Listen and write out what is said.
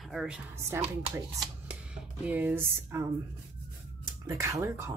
or stamping plates is the color